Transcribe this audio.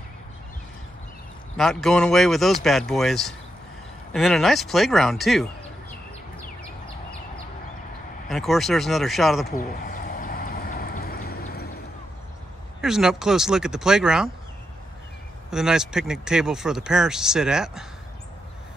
Not going away with those bad boys. And then a nice playground too. And of course, there's another shot of the pool. Here's an up-close look at the playground with a nice picnic table for the parents to sit at.